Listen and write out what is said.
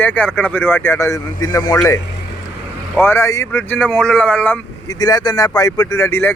ഇറക്കണ പരിപാടിയാട്ടോ. ഇതിന്റെ മുകളിൽ ഓരോ ഈ ബ്രിഡ്ജിന്റെ മുകളിലുള്ള വെള്ളം ഇതിലെ തന്നെ പൈപ്പ് ഇട്ടിട്ട് അടിയിലേക്ക്.